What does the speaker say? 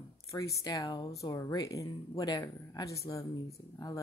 Freestyles or written, whatever. I just love music.